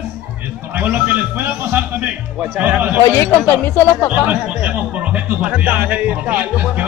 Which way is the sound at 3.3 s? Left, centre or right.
Centre.